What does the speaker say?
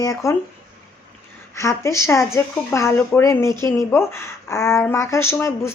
এখন হাতের সাহায্যে খুব ভালো করে মেখে নিব। আর মাখার সময়।